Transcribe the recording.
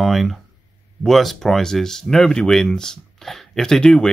Worst prizes. Nobody wins. If they do win,